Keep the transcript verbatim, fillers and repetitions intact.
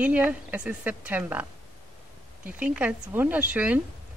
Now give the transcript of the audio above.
Es ist September. Die Finca ist wunderschön.